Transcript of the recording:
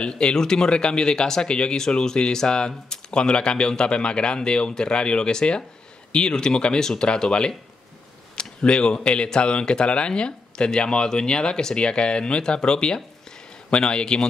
El último recambio de casa, que yo aquí suelo utilizar cuando la cambio a un tupper más grande o un terrario o lo que sea. Y el último cambio de sustrato, ¿vale? Luego, el estado en que está la araña. Tendríamos adueñada, que sería que es nuestra propia. Bueno, hay aquí un